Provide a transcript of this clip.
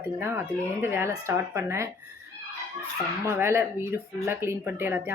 பார்த்திங்கன்னா அதுலேருந்து வேலை ஸ்டார்ட் பண்ணேன். செம்ம வேலை. வீடு ஃபுல்லாக க்ளீன் பண்ணிட்டு எல்லாத்தையும்.